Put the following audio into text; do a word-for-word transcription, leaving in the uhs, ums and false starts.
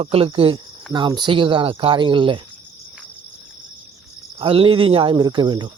மக்களுக்கு நாம் செய்கிறதான காரியங்களில் அதில் நீதி நியாயம் இருக்க வேண்டும்.